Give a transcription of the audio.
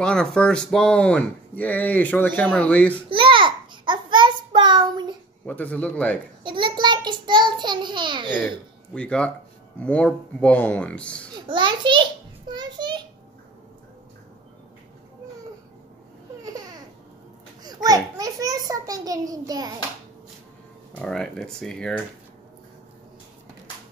Found our first bone. Yay, show the camera, Luis. Look, a first bone. What does it look like? It looks like a skeleton hand. Okay, we got more bones. Let's see. Let's see. Wait, maybe there's something in there. All right, let's see here.